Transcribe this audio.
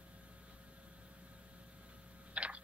(no speech)